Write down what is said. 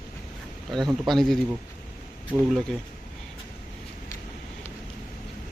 আর এখন একটু পানি দিয়ে দিব গরুগুলোকে।